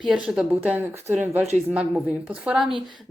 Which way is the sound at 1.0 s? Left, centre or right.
Right.